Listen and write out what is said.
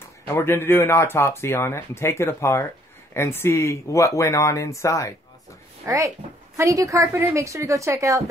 And we're going to do an autopsy on it and take it apart and see what went on inside. All right. Honeydew Carpenter, make sure to go check out